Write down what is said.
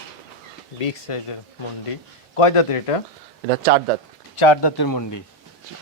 Big সাইজের মুন্ডি। কয় দাঁতের এটা? এটা 4 দাঁত। 4 দাঁতের মুন্ডি।